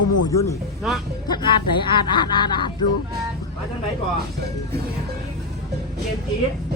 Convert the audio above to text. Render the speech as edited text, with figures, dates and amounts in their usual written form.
หมู่อยู่นี่ เนาะ ถ้าอาดไหนอาดอาดอาดอาดดู มาทางไหนก่อน เกมจี